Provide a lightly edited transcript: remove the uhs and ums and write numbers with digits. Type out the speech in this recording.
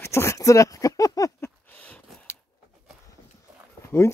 Газар байхгүй.